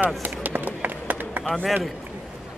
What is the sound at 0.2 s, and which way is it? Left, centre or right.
Run, right.